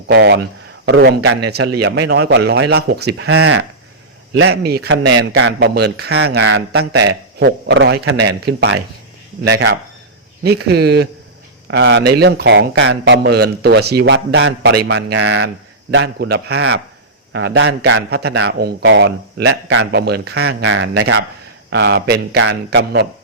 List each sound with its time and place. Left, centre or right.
0.1 s a man's voice: right